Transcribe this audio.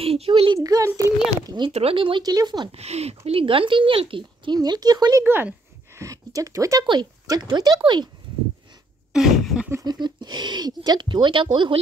Хулиган ты мелкий, не трогай мой телефон. Хулиган ты мелкий, ты мелкий хулиган. Это кто такой? Это кто такой? Это кто такой хулиган?